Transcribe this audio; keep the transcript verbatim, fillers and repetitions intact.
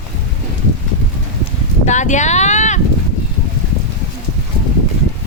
दाद्या.